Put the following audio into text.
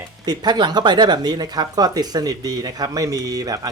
ติดแพ็คหลังเข้าไปได้แบบนี้นะครับ ก็ติดสนิทดีนะครับ ไม่มีแบบ